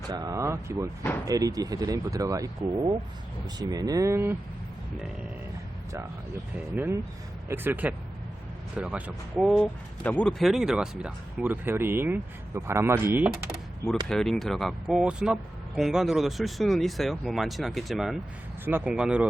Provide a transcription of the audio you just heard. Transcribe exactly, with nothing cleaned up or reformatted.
자, 기본 LED 헤드램프 들어가 있고 보시면은 네, 자, 옆에는 axle cap 들어가셨고 일단 무릎 페어링이 들어갔습니다. 무릎 페어링, 요 바람막이 무릎 페어링 들어갔고 수납 공간으로도 쓸 수는 있어요. 뭐 많지는 않겠지만 수납 공간으로.